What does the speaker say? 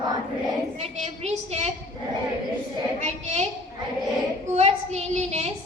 That every step I take towards cleanliness.